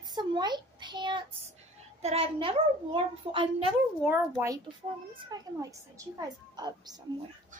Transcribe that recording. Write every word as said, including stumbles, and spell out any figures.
Some white pants that I've never wore before. I've never wore white before. Let me see if I can like set you guys up somewhere.